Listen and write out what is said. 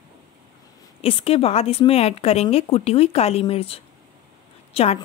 इसके बाद इसमें ऐड करेंगे कुटी हुई काली मिर्च, चाट।